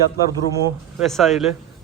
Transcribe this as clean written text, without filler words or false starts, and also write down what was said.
Fiyatlar durumu vesaire.